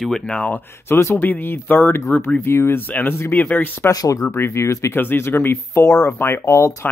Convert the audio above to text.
DuitNow. So this will be the third group reviews, and this is going to be a very special group reviews because these are going to be four of my all-time